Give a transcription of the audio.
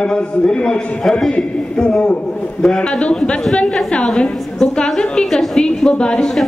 I was very much happy to know that बचपन का सावन, वो कागज की कश्ती, वो बारिश का।